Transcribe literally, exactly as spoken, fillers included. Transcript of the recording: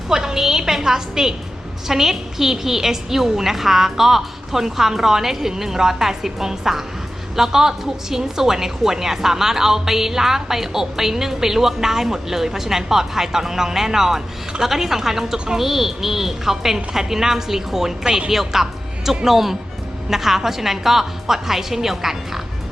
ขวดตรงนี้เป็นพลาสติกชนิด พี พี เอส ยู นะคะ ก็ทนความร้อนได้ถึง หนึ่งร้อยแปดสิบ องศา แล้วก็ทุกชิ้นส่วนในขวดเนี่ยสามารถเอาไปล้างไปอบไปนึ่งไปลวกได้หมดเลย เพราะฉะนั้นปลอดภัยต่อน้องๆแน่นอน แล้วก็ที่สำคัญตรงจุกตรงนี้นี่เขาเป็นแพลตินัมซิลิโคนเกรดเดียวกับจุกนม นะคะ เพราะฉะนั้นก็ปลอดภัยเช่นเดียวกันค่ะ